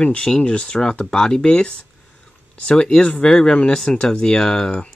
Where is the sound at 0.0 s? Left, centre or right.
Left.